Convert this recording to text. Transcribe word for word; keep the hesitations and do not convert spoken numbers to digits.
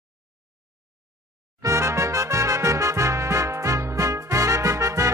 (no speech)